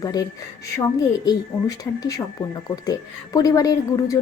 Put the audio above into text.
পরিবারের সঙ্গে এই অনুষ্ঠানটি সম্পূর্ণ করতে। পরিবারের গুরুজন।